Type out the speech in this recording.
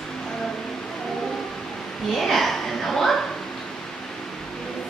Yeah, and that one?